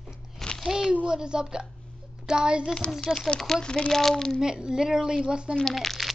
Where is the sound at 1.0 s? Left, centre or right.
Right.